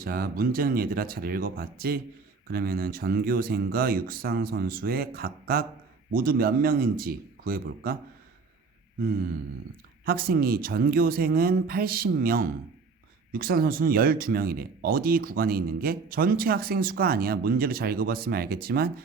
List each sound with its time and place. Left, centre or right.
0.0 s speech: right
10.1 s speech: right